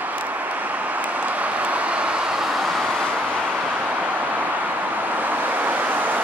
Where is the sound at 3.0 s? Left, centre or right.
Right.